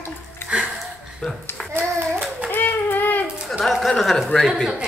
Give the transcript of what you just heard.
Yeah. That kind of had a gray bit.